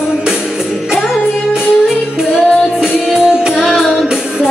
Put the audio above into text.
Reality really cuts you down to